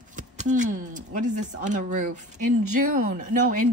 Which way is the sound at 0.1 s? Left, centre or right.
Centre.